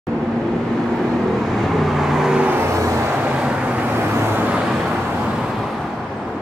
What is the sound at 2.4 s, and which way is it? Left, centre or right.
Vehicle, right.